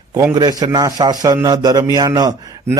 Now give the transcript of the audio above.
કોંગ્રેસના શાસન દરમિયાન.